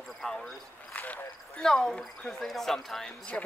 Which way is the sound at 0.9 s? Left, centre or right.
Left.